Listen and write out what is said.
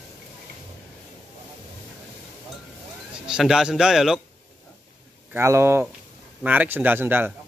Sendal-sendal ya, Luk. Kalau narik sendal-sendal.